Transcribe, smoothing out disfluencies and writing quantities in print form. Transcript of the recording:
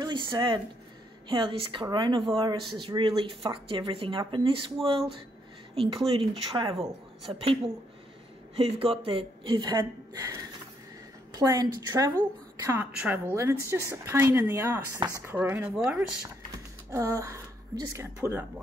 Really sad how this coronavirus has really fucked everything up in this world, including travel. So people who've had planned to travel can't travel, and it's just a pain in the ass, this coronavirus. I'm just going to put it up.